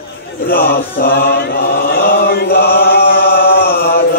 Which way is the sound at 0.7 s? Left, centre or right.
Left.